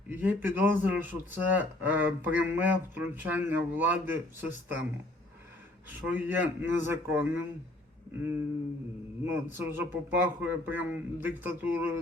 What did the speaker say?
Є підозри, що це пряме втручання влади в систему, що є незаконним. Ну, це вже попахує прям диктатурою.